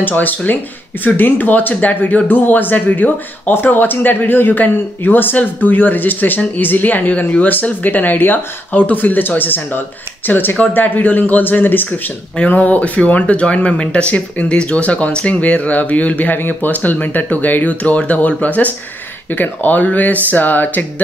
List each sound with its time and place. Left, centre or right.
0.0 s speech: left